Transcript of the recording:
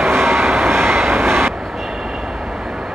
(no speech)